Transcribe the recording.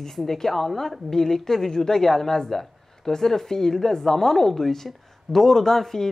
Çizgisindeki anlar birlikte vücuda gelmezler. Dolayısıyla fiilde zaman olduğu için doğrudan fiil.